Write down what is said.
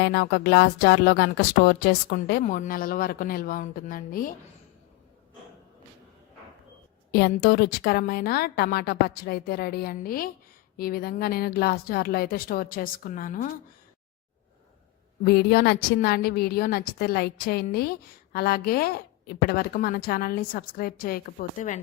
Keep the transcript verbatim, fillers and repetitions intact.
అయినా ఒక గ్లాస్ జార్లో కనుక స్టోర్ చేసుకుంటే మూడు నెలల వరకు నిల్వ ఉంటుందండి. ఎంతో రుచికరమైన టమాటా పచ్చడి అయితే రెడీ అండి. ఈ విధంగా నేను గ్లాస్ జార్లో అయితే స్టోర్ చేసుకున్నాను. వీడియో నచ్చిందా అండి? వీడియో నచ్చితే లైక్ చేయండి. అలాగే ఇప్పటివరకు మన ఛానల్ని సబ్స్క్రైబ్ చేయకపోతే వెంటనే.